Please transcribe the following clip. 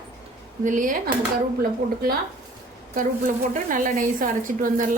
இதுலேயே நம்ம கருவேப்பிலை போட்டுக்கலாம். கருவேப்பிலை போட்டு நல்லா நைஸாக அரைச்சிட்டு வந்துடலாம்.